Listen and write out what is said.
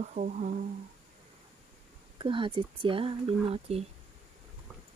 Hồ hồ. Cứ hà chỉ chia đi nó chị.